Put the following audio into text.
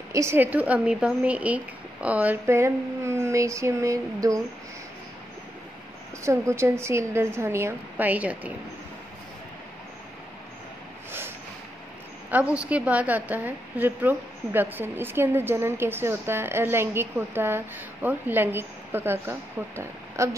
इस हेतु अमीबा में एक और पैरामीशियम में दो संकुचनशील रसधानियाँ पाई जाती हैं। अब उसके बाद आता है रिप्रोडक्शन। इसके अंदर जनन कैसे होता है, अलैंगिक होता है और लैंगिक प्रकार का होता है। अब।